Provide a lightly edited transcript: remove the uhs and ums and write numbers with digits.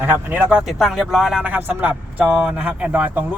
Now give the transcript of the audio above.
นะครับ อันนี้เราก็ติดตั้งเรียบร้อยแล้วนะครับสำหรับจอนะครับ Android ตรงรุ่น